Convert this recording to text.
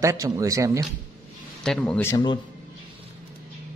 Test cho mọi người xem nhé, test cho mọi người xem luôn.